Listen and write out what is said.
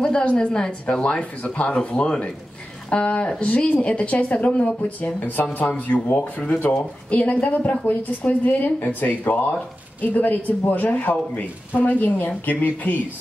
Вы должны знать, that life is a part of learning. Жизнь — это часть огромного пути. And sometimes you walk through the door И иногда вы проходите сквозь двери and say, "God, и говорите: «Боже, help me. Помоги мне, Give me peace."